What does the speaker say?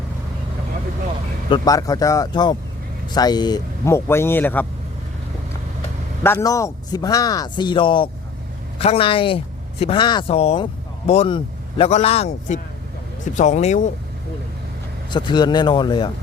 รถบัสเขาจะชอบใส่หมกไว้อย่างนี้เลยครับ ด้านนอก 15 4 ดอก ข้างใน 15 2 บน แล้วก็ล่าง 10 12 นิ้ว สะเทือนแน่นอนเลยอ่ะ